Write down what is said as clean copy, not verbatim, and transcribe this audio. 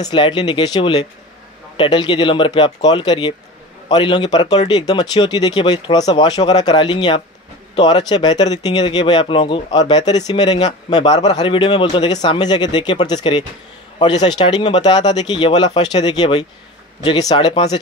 Slightly negotiable है। Title के दिए नंबर पे आप कॉल करिए। और इन लोगों की पर क्वालिटी एकदम अच्छी होती है। देखिए भाई थोड़ा सा वॉश वगैरह करा लेंगे आप तो और अच्छे बेहतर दिखती हैं। देखिए भाई आप लोगों को, और बेहतर इसी में रहेगा। मैं बार बार हर वीडियो में बोलता हूँ, देखिए सामने जाके देख के परचेस करिए। और जैसा स्टार्टिंग में बताया था, देखिए ये वाला फर्स्ट है, देखिए भाई जो कि 5.5 से।